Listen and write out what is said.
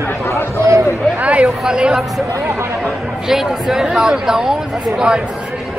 Ah, eu falei lá pro seu... Gente, o seu Evaldo da 11 Esportes.